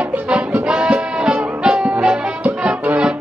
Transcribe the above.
(no speech)